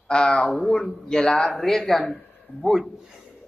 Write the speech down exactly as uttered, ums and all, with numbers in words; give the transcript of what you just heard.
Wun yela regan buj.